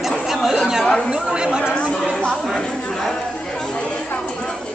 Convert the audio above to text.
Em ở gần nhà, no, em ở trong.